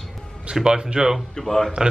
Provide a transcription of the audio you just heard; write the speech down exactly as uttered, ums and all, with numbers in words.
It's goodbye from Joe. Goodbye. And